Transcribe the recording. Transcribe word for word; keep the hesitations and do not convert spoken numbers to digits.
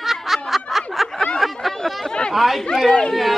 Ay, qué.